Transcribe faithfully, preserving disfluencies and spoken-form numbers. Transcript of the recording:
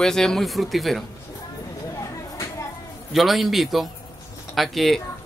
Puede ser muy fructífero. Yo los invito a que